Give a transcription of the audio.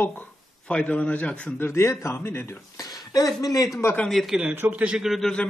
Faydalanacaksındır diye tahmin ediyorum. Evet, Milli Eğitim Bakanlığı yetkililerine çok teşekkür ediyoruz.